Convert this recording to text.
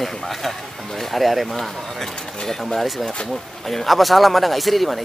Area-area Malang. Semoga tambah laris, banyak umur. Banyak. Apa salam ada nggak? Istri di mana?